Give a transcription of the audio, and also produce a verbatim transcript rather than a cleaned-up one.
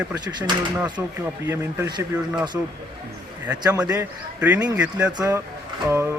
प्रशिक्षण योजना असो किंवा P M internship योजना असो, ह्याच्यामध्ये ट्रेनिंग घेतल्याचं. अ,